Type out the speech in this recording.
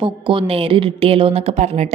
പൊക്കോ, നേരെ ഇരുട്ടിയല്ലോ എന്നൊക്കെ പറഞ്ഞിട്ട്.